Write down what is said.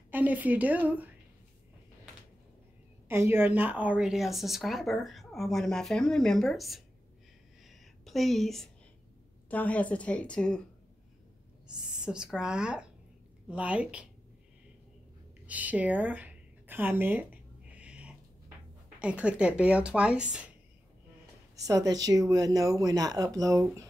And if you do, and you're not already a subscriber or one of my family members, please don't hesitate to subscribe, like, share, comment, and click that bell twice so that you will know when I upload.